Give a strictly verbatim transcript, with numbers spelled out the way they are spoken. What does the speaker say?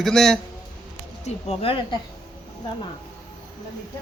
എടുക്കുന്നേ? പുകഴട്ടെ. എന്താന്നാ?